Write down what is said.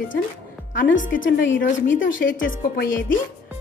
Kitchen. Anu's కిచెన్లో ఈరోజు మీతో షేర్ చేసుకోపోయేది